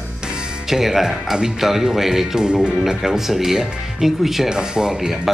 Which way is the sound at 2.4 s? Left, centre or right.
Right.